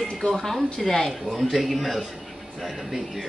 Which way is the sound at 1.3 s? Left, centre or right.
Centre.